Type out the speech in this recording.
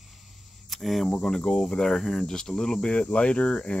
And we're going to go over there here in just a little bit later.